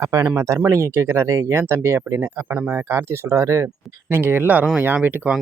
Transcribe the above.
அப்போ நம்ம தர்மலிங்கம் கேட்குறாரு, ஏன் தம்பி அப்படின்னு. அப்போ நம்ம கார்த்தி சொல்கிறாரு, நீங்கள் எல்லாரும் என் வீட்டுக்கு வாங்க.